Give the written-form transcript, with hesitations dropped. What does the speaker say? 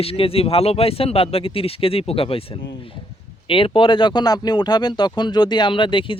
KG ভালো পাইছেন, বাদ বাকি 30 কেজি পোকা পাইছেন। এরপরে যখন আপনি উঠাবেন তখন যদি আমরা দেখি।